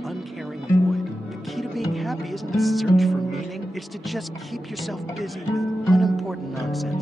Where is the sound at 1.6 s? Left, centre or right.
Centre.